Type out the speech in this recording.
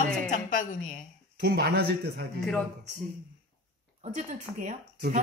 마음속 장바구니에. 돈 많아질 때 사기. 이런 거. 그렇지. 어쨌든 두 개요? 두 개.